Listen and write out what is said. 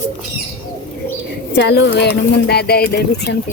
ચાલો હવે હનુમાન દાદા એ દર્શન.